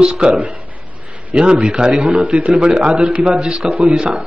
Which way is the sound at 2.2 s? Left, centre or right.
Right.